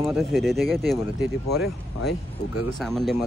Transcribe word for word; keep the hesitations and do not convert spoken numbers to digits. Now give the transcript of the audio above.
मात्रै फेरेको थिएँ क्या, त्यही भएर त्यति पऱ्यो है। हुक्काको सामानले।